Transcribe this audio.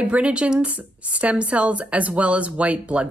Fibrinogens, stem cells, as well as white blood